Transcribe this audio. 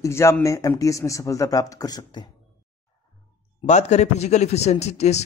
Exam में MTS में सफलता प्राप्त कर सकते हैं। बात करें physical efficiency test.